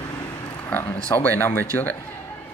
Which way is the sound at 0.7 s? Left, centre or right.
Left.